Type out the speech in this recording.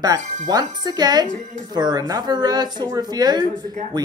Back once again for another Ertl review. We